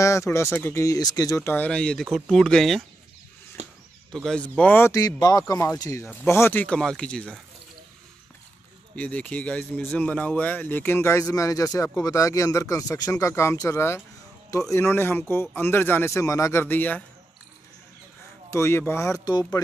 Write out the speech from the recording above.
है थोड़ा सा, क्योंकि इसके जो टायर हैं ये देखो टूट गए हैं। तो गाइज बहुत ही बाकमाल चीज़ है, बहुत ही कमाल की चीज़ है। ये देखिए गाइज म्यूज़ियम बना हुआ है। लेकिन गाइज मैंने जैसे आपको बताया कि अंदर कंस्ट्रक्शन का काम चल रहा है, तो इन्होंने हमको अंदर जाने से मना कर दिया है। तो ये बाहर तो पड़ी।